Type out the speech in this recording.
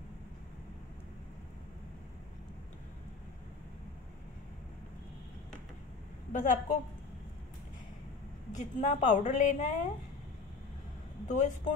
बस आपको जितना पाउडर लेना है, 2 स्पून।